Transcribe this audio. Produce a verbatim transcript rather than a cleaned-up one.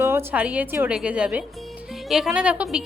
ছাড়িয়েছি, ও রেগে যাবে। এখানে দেখো।